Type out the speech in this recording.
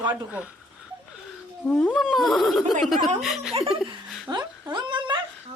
ঢুকো।